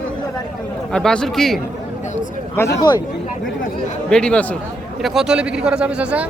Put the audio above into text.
আর বাছুর কি? বাছুর কই? বেটি বাছুর। এটা কত হলে বিক্রি করা যাবে চাচা?